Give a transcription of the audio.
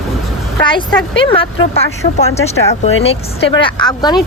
Price থাকবে মাত্র 550 টাকা করে। নেক্সট এবারে আফগানি।